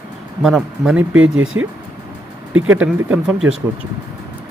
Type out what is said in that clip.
మనం money pay చేసి ticket అనేది కన్ఫర్మ్ చేసుకోవచ్చు.